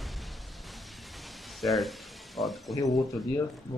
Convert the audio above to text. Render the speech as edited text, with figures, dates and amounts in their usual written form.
Certo. Ó, correu outro ali, ó.